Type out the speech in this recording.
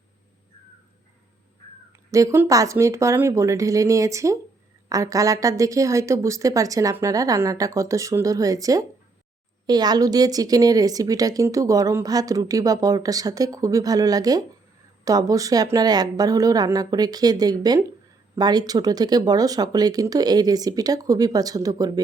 দেখুন, 5 মিনিট পর আমি বলে ঢেলে নিয়েছি। আর কালারটা দেখে হয়তো বুঝতে পারছেন আপনারা রান্নাটা কত সুন্দর হয়েছে। এই আলু দিয়ে চিকেনের রেসিপিটা কিন্তু গরম ভাত, রুটি বা পরোটার সাথে খুবই ভালো লাগে। তো অবশ্যই আপনারা একবার হলেও রান্না করে খেয়ে দেখবেন। বাড়ির ছোট থেকে বড় সকলেই কিন্তু এই রেসিপিটা খুবই পছন্দ করবে।